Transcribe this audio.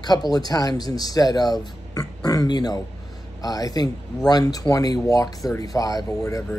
Couple of times instead of, you know, I think run 20, walk 35 or whatever.